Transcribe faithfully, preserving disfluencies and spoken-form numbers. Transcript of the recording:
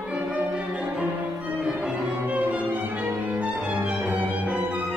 (no speech)